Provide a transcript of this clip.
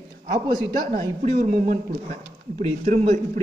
ஆப்போசிட்டாக நான் இப்படி ஒரு மூவ்மெண்ட் கொடுப்பேன், இப்படி திரும்ப இப்படி.